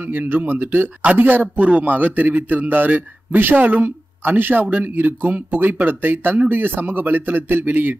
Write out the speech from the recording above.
என்றும் வந்துட்டு அதிகாரப்பூர்வமாக தெரிவித்திருந்தார். விஷாலும் அனிஷாவுடன் இருக்கும் புகைப்படத்தை தன்னுடைய சமூக வலைதளத்தில் வெளியிட்டு.